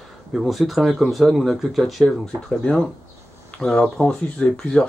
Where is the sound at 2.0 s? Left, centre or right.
Centre.